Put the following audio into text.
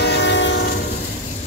(no speech)